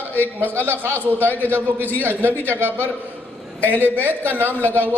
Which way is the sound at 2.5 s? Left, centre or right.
Right.